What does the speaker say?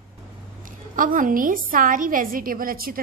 अब हमने सारी वेजिटेबल अच्छी तरह